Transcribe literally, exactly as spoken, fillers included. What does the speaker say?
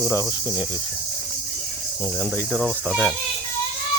পুরা হুসকুনি হয়েছে। ইটের অবস্থা দেন।